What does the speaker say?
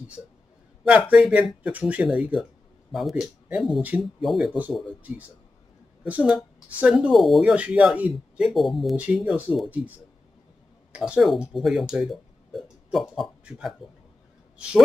神。那这一边就出现了一个盲点，哎，母亲永远都是我的忌神，可是呢，身弱我又需要印，结果母亲又是我忌神，啊，所以我们不会用这种的状况去判断。所